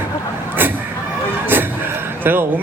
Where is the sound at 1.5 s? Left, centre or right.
Right.